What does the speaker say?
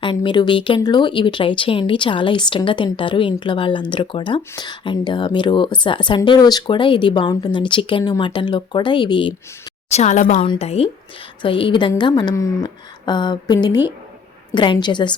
And మీరు వీకెండ్లో ఇవి ట్రై చేయండి, చాలా ఇష్టంగా తింటారు ఇంట్లో వాళ్ళందరూ కూడా. అండ్ మీరు సండే రోజు కూడా ఇది బాగుంటుందండి. చికెన్ మటన్లో కూడా ఇవి చాలా బాగుంటాయి. సో ఈ విధంగా మనం పిండిని గ్రైండ్ చేసేసి.